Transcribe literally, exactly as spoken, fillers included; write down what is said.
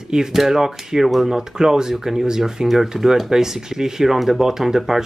If the lock here will not close, you can use your finger to do it. Basically here on the bottom, the part